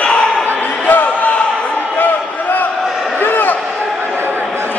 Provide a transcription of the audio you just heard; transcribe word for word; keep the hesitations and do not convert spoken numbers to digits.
There you go. There you go. Get up. Get up.